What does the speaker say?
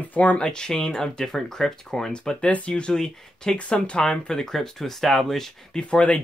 Form a chain of different cryptcorns, but this usually takes some time for the crypts to establish before they